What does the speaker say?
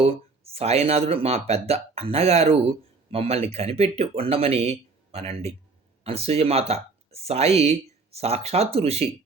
సాయినాథుడు మా పెద్ద అన్నగారు మమ్మల్ని కనిపెట్టి ఉండమని మనండి. అనసూయమాత, సాయి సాక్షాత్తు ఋషి.